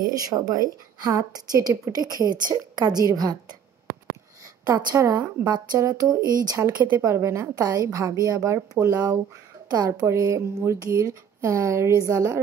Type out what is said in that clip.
সবাই হাত চেটেপুটে খেয়েছে কাজির ভাত। তাছাড়া বাচ্চারা তো এই ঝাল খেতে পারবে না, তাই ভাবি আবার পোলাও, তারপরে মুরগির রেজালা।